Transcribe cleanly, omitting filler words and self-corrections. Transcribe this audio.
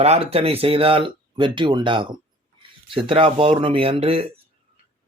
பிரார்த்தனை செய்தால் வெற்றி உண்டாகும். சித்ரா பௌர்ணமி அன்று.